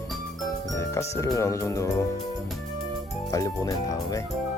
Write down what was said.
이제 가스를 어느 정도 날려보낸 다음에.